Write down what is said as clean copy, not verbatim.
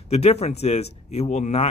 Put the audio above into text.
The difference is it will not